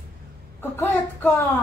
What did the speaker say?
Какая ткань!